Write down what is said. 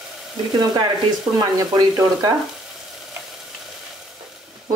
ഇതിലേക്ക് നമുക്ക് അര ടീസ്പൂൺ മഞ്ഞൾപ്പൊടി ഇട്ട് കൊടുക്കാം.